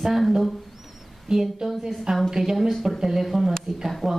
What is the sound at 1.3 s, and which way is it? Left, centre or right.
A woman's voice, centre.